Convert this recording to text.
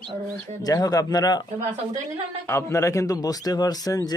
যাই হোক, আপনারা কিন্তু বুঝতে পারছেন যে।